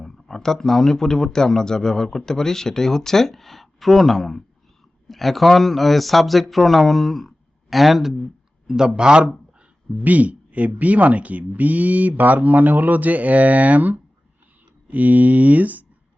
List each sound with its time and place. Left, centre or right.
0.0 s speech: centre; by 9.3 s right
10.0 s speech: right